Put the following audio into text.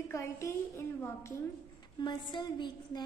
Difficulty in walking, muscle weakness.